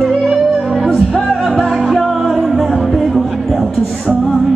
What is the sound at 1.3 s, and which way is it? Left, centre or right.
Music, centre.